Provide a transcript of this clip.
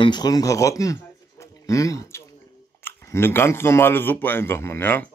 Und frischen Karotten. Eine ganz normale Suppe einfach, Mann, ja.